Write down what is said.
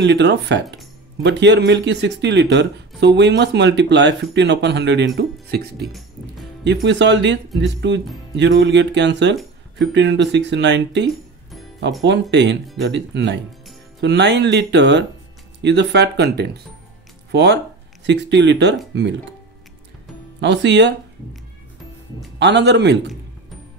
Liter of fat. But here milk is 60 liter, so we must multiply 15 upon 100 into 60. If we solve this, this 2 0 will get cancelled. 15 into 6 90 upon 10, that is 9. So 9 liter is the fat contents for 60 liter milk. Now see here another milk.